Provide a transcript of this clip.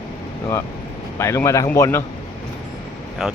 แล้วก็ไหลลงมาจากข้างบนเนาะ แถว